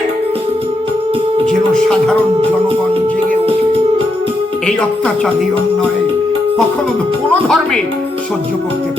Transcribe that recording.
যেন সাধারণ জনগণ জেগে ওঠে। এই অত্যাচার, এই অন্যায় কখনো কোনো ধর্মে সহ্য করতে।